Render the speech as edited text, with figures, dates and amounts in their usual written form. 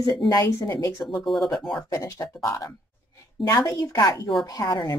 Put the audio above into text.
It nice and it makes it look a little bit more finished at the bottom. Now that you've got your pattern in